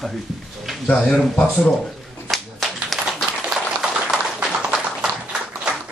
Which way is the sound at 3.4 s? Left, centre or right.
Centre.